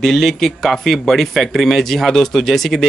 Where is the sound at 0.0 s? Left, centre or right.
Centre.